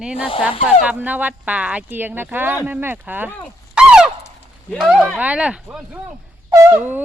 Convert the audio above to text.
นี่นะสามประกรรมนวัดป่าอาเจียงนะคะ แม่แม่ค่ะ ไปเลย สู